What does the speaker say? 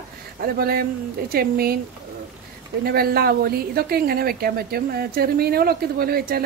അതേപോലെ ചെമ്മീൻ, പിന്നെ വെള്ളാവോലി, ഇതൊക്കെ ഇങ്ങനെ വെക്കാൻ പറ്റും. ചെറുമീനുകളൊക്കെ ഇതുപോലെ വെച്ചാൽ